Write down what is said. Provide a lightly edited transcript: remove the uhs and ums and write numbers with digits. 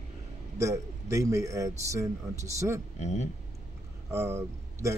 That they may add sin unto sin. That